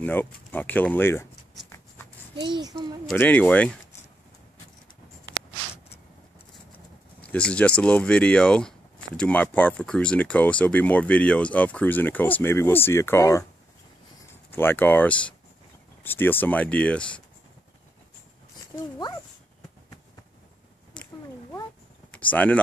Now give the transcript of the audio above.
Nope, I'll kill him later. But anyway, this is just a little video to do my part for Cruising the Coast. There'll be more videos of Cruising the Coast. Maybe we'll see a car like ours, steal some ideas. Steal what? What? Signing off.